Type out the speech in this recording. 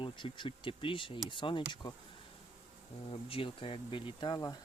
Чуть-чуть тепліше і сонечко, бджілка якби літала.